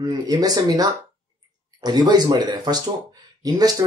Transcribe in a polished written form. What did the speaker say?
MSME ನ revise ಮಾಡಿದ್ದಾರೆ. First investment.